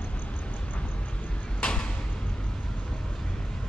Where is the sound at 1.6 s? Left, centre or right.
Left.